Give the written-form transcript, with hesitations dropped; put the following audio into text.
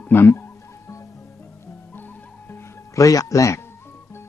นั้น ระยะแรก